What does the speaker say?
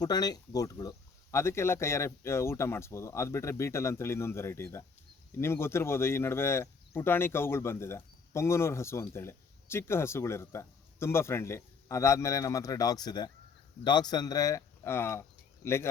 ಪುಟಾಣಿ ಗೋಟ್ಗಳು, ಅದಕ್ಕೆಲ್ಲ ಕೈಯಾರೆ ಊಟ ಮಾಡಿಸ್ಬೋದು. ಅದು ಬಿಟ್ಟರೆ ಬೀಟಲ್ ಅಂತೇಳಿ ಇನ್ನೊಂದು ವೆರೈಟಿ ಇದೆ. ನಿಮ್ಗೆ ಗೊತ್ತಿರ್ಬೋದು, ಈ ನಡುವೆ ಪುಟಾಣಿ ಕೌಗಳು ಬಂದಿದೆ, ಪುಂಗನೂರು ಹಸು ಅಂತೇಳಿ. ಚಿಕ್ಕ ಹಸುಗಳಿರುತ್ತೆ, ತುಂಬ ಫ್ರೆಂಡ್ಲಿ. ಅದಾದಮೇಲೆ ನಮ್ಮ ಹತ್ರ ಡಾಗ್ಸ್ ಇದೆ. ಡಾಗ್ಸ್ ಅಂದರೆ ಲೆಗ್.